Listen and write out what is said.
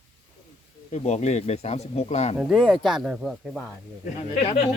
ไปบอกเลขได้36 ล้าน นั่นดิอาจารย์น่ะพวกที่บ้านนี่ อาจารย์ปุ๊บ